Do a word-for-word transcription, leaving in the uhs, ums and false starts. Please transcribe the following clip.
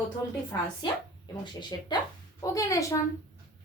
প্রথমটি ফ্রান্সিয়াম এবং শেষেরটা ওগেনেশন।